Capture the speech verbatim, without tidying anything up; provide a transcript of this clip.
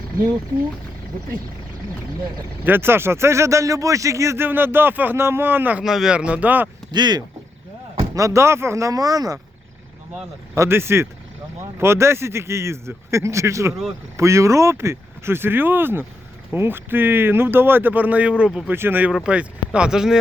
Не оту, бо ти. Не. Дядь Саша, цей же дальнобойщик їздив на дафах, на манах, наверно, да? Дім? На дафах, на манах? На манах. Одесит. На манах. По Одесі тільки їздив. Чи що? Європі. По Європі? Що, серйозно? Ух ти, ну давай тепер на Європу, печи на європейський. А, це ж не.